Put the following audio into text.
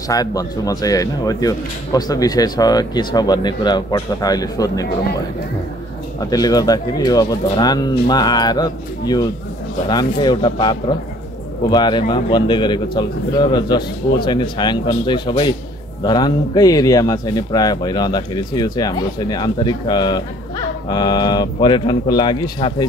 सायद भन्छु म चाहिँ होइन। अब त्यो कस्तो विषय छ के छ भन्ने कुरा पटकथा अहिले सोध्ने कुरो पनि भएन। त्यसले गर्दाखेरि यो अब धरानमा आएर यो धरानकै एउटा पात्रको बारेमा बन्दै गरेको चलचित्र र जसको चाहिँ नि छायाङ्कन चाहिँ सबै धरानकै एरियामा चाहिँ नि प्राय भइरहँदाखेरि चाहिँ यो चाहिँ हाम्रो चाहिँ नि आन्तरिक पर्यटनको लागि साथै।